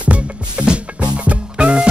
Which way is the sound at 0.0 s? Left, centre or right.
Right.